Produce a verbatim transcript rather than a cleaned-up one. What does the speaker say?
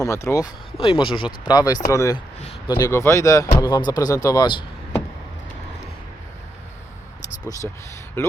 Metrów. No i może już od prawej strony do niego wejdę, aby Wam zaprezentować. Spójrzcie.